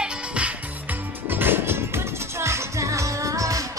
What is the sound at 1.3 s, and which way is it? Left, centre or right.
Music, right.